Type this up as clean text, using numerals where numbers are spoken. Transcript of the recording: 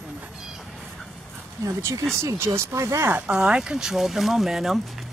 You know, but you can see just by that, I controlled the momentum.